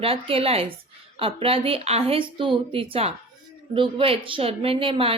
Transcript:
अपराध केलायस. अपराधी आहेस तू तिचा. ऋग्वेद शरमेने मान.